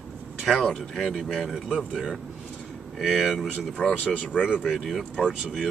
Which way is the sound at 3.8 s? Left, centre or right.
Left.